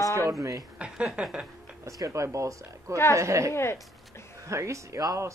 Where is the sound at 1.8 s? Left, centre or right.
Right.